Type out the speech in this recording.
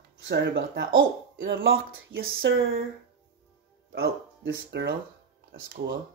Sorry about that. Oh, it unlocked. Yes, sir. Oh, this girl. That's cool.